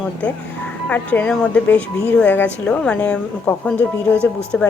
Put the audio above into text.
মধ্যে। আর ট্রেনের মধ্যে বেশ ভিড় হয়ে গেছিলো, মানে কখন যে ভিড় হয়েছে বুঝতে পারি।